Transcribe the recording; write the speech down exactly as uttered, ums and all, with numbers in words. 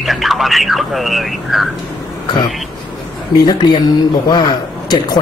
จะทำอะไรเขาเลยค่ะ ครับ มีนักเรียนบอกว่าเจ็ดคน